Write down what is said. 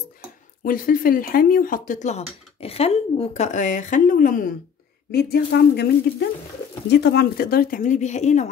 والفلفل الحامي، وحطيت لها خل وليمون، بيديها طعم جميل جدا. دي طبعا بتقدري تعملي بيها إيه لو.